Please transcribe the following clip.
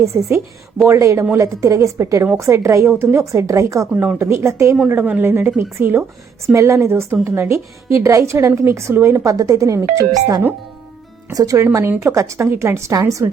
వేసేసి బోల్డ్ వేయడము లేకపోతే తిరగేసి పెట్టేయడం, ఒక సైడ్ డ్రై అవుతుంది, ఒక సైడ్ డ్రై కాకుండా ఉంటుంది. ఇలా తేమ ఉండడం వల్ల ఏంటంటే మిక్సీలో స్మెల్ అనేది వస్తుంటుందండి. ఈ డ్రై చేయడానికి మీకు సులువైన పద్ధతి అయితే నేను మీకు చూపిస్తాను. సో చూడండి, మన ఇంట్లో ఖచ్చితంగా ఇట్లాంటి స్టాండ్స్ ఉంటాయి.